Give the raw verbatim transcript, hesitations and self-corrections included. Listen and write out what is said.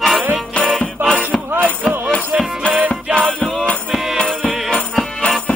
Pre teba, šuhajko, že sme ťa ľúbili.